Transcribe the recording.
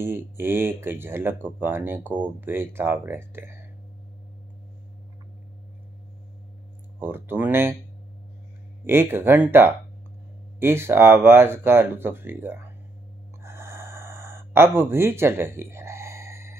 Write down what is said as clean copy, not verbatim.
एक झलक पाने को बेताब रहते हैं। और तुमने एक घंटा इस आवाज का लुत्फ लिया, अब भी चल रही है।